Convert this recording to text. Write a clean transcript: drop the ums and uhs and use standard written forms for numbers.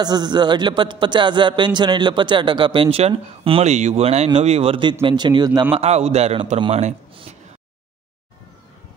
એટલે 50,000 પેન્શન એટલે 50% પેન્શન મળી ગયું ગણાય નવી વર્ધિત પેન્શન યોજનામાં આ ઉદાહરણ પ્રમાણે.